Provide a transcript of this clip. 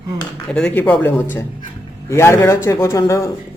এটাতে কি প্রবলেম হচ্ছে? এয়ার বেরোচ্ছে প্রচণ্ড।